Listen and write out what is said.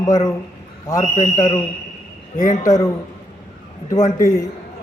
Plumber, carpenter, painter ఇటువంటి.